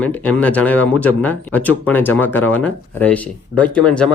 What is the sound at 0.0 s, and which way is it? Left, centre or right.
A man's voice, centre.